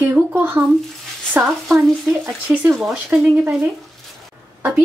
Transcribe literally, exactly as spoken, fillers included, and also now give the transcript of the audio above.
गेहूं को हम साफ पानी से अच्छे से वॉश कर लेंगे पहले। अभी।